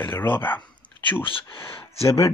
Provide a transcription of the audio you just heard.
الرابع، choose the bird.